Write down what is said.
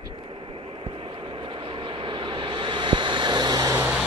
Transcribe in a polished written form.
(no speech)